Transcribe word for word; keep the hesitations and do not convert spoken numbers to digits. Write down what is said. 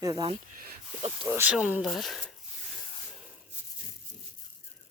ধান কত সুন্দর।